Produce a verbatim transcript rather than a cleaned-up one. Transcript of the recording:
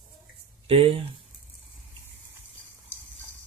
Oke.